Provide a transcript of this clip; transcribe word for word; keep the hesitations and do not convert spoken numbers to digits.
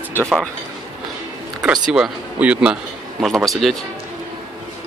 Джафар. Красиво, уютно, можно посидеть.